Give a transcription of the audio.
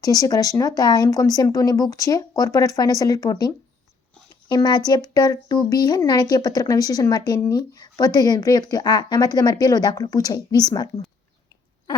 જય શ્રી કૃષ્ણ. તો આ એમકોમ સેમ ટુની બુક છે, corporate financial reporting. એમાં ચેપ્ટર 2B હે ને, નાણાકીય પત્રકના વિશ્લેષણ માટેની પદ્ધતિ અને પ્રયુક્તિઓ. આ એમાંથી તમારે પહેલો દાખલો પૂછાય 20 માર્કનો. આ.